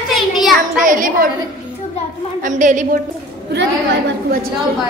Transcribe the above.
हम daily boat पूरा दिखवाए बार खूब अच्छे से।